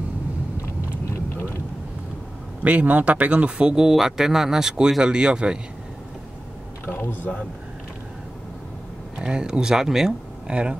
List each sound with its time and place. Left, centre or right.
2.6 s speech: right
6.9 s speech: left
9.2 s speech: centre
10.5 s speech: centre